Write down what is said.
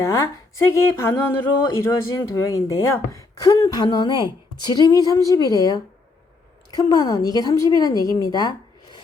세 개의 반원으로 이루어진 도형인데요. 큰 반원에 지름이 30이래요. 큰 반원, 이게 30이란 얘기입니다.